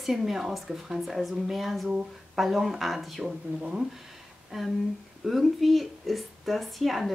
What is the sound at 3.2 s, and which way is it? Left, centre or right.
Speech, centre.